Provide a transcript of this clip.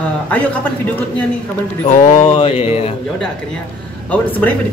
Ayo kapan video klipnya nih? Kapan video klipnya? Oh, gitu. Iya. Ya udah akhirnya, oh sebenarnya video